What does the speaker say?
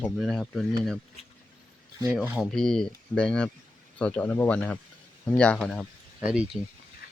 ผมด้วยนะครับตัวนี้นะครับ นี่ของพี่แบงค์ครับสจ Number One นะครับ น้ำยาเขานะครับ ใช้ดีจริง